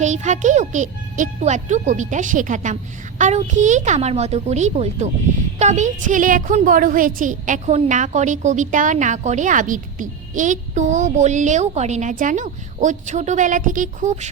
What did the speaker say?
সেই ফাঁকেই ওকে একটু আধটু কবিতা শেখাতাম, আর ও ঠিক আমার মতো করেই বলতো। তবে ছেলে এখন বড় হয়েছে, এখন না করে কবিতা না করে আবৃত্তি, একটুও বললেও করে না জানো। ও ছোটোবেলা থেকে খুব।